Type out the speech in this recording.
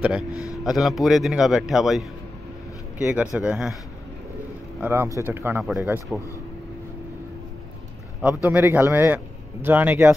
असल में पूरे दिन का बैठा भाई, क्या कर सके हैं, आराम से चटकाना पड़ेगा इसको। अब तो मेरे ख्याल में जाने के।